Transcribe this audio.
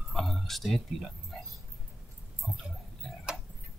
Bằng state gì đó này. Không.